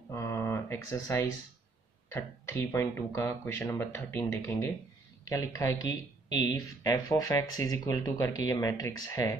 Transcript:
Exercise 3.2 का question number 13 देखेंगे। क्या लिखा है कि if f of x is equal to करके ये मैट्रिक्स है।